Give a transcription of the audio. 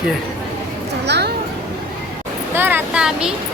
चला. तर आता आम्ही.